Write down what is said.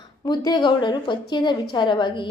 ಮುದ್ದೇಗೌಡರು ಪಥ್ಯದ ವಿಚಾರವಾಗಿ.